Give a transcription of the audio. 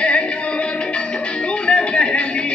तूने पहनी।